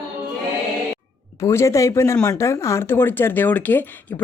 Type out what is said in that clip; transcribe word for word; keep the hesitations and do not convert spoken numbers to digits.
పూజ అయితే అయిపోయిందనమాట. ఆరతి కూడా ఇచ్చారు దేవుడికి. ఇప్పుడు.